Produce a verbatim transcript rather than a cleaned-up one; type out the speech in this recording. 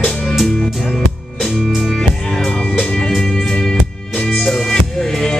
Am so curious.